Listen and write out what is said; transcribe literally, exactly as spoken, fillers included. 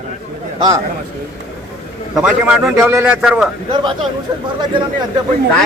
हा. तमाशे मांडून ठेवलेले आहेत सर्व. विदर्भाचा अनुशेष भरला गेला नाही अद्याप. काय?